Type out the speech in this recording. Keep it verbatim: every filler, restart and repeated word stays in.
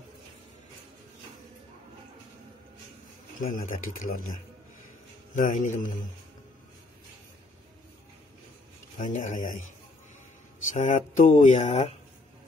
Mana tadi telurnya? Nah ini teman-teman, banyak kayaknya. Satu ya.